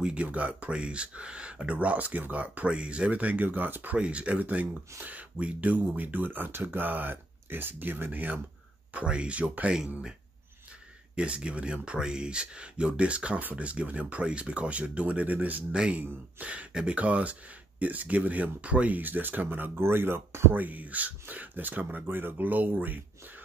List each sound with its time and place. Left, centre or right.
0.0 s speech: right
3.9 s speech: right
8.9 s speech: right
11.1 s speech: right
20.5 s speech: right